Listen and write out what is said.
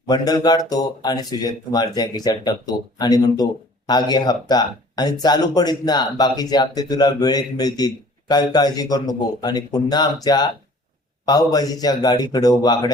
Bundle काढतो आणि सुजित कुमारच्या खिशात टाकतो आणि म्हणतो, हा घे हप्ता आणि चालू पडीत ना, बाकीचे हप्ते तुला वेळेत मिळतील, काय काळजी करू नको. आणि पुन्हा आमच्या पावभाजीच्या गाडीकडे वाकड्या.